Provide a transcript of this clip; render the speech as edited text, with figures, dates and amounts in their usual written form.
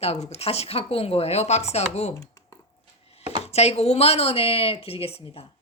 그러고 다시 갖고 온 거예요. 박스하고. 자, 이거 5만 원에 드리겠습니다.